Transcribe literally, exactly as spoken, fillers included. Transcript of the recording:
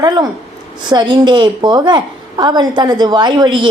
உடலும் சரிந்தே போக அவன் தனது வாய் வழியே.